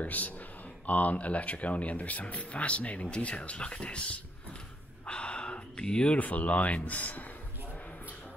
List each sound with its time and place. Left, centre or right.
0.0 s speech: left
5.0 s a sound: left
6.1 s speech: left